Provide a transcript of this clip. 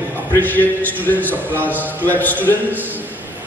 Appreciate students of class 12 students.